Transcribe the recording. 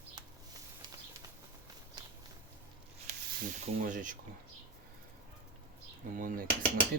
Таку ложечку лимонної кислоти.